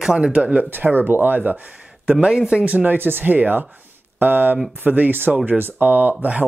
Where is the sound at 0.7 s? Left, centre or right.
Right.